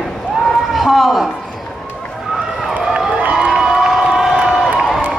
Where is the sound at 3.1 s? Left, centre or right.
Right.